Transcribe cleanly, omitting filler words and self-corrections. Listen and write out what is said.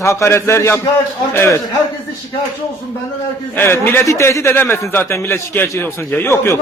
Hakaretler yap. Şikayet, arkadaşlar, Evet. herkes de şikayetçi olsun benden herkes. Evet, milleti tehdit edemezsin zaten millet şikayetçi olsun diye. Yok yok.